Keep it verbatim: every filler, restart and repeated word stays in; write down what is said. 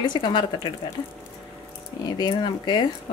Chicken വറുത്തിട്ടെടുക്കാം കേട്ടോ. ഇതിൽ നിന്ന് നമുക്ക്.